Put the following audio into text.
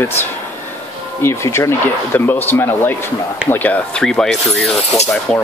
If you're trying to get the most amount of light from a 3x3 or a 4x4